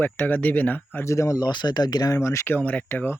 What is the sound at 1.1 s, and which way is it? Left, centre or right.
Speech, left.